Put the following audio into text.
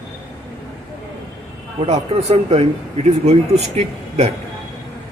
But after some time it is going to stick that.